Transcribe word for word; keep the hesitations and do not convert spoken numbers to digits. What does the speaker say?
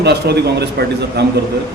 राष्ट्रवादी काँग्रेस पार्टीचं काम करतोय.